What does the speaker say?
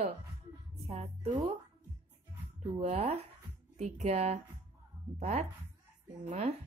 1, 2, 3, 4, 5.